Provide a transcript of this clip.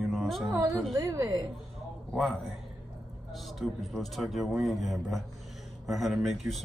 You know what I'm saying? No, just leave it. Why? Stupid. Supposed to tuck your wing in, bruh. Learn how to make you some.